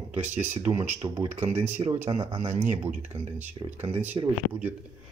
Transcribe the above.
То есть, если думать, что будет конденсировать она не будет конденсировать. Конденсировать будет